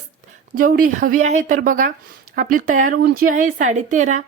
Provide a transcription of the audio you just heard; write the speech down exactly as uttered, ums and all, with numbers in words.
जेवढी हवी आहे. तर बघा, आपली तयार उंची आहे साडे तेरा.